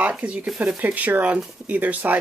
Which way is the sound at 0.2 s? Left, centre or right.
Right.